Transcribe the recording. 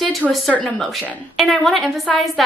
To a certain emotion. And I want to emphasize that